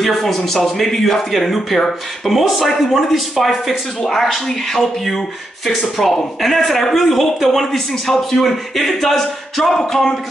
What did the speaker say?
Earphones themselves. Maybe you have to get a new pair, but most likely one of these 5 fixes will actually help you fix the problem. And that's it. I really hope that one of these things helps you, and if it does, drop a comment because